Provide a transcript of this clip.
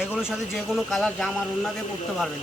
এগুলোর সাথে যে কোনো কালার জামা ওড়না দিয়ে পরতে পারবেন।